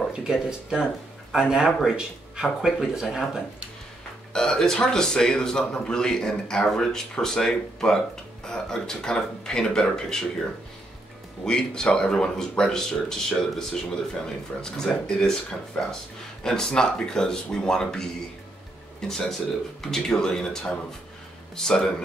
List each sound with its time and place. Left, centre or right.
0.1 s speech: centre
4.3 s speech: centre
11.4 s speech: centre